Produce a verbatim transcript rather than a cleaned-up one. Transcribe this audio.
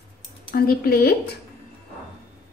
On the plate.